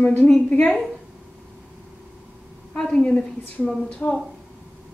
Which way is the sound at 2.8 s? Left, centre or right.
Left.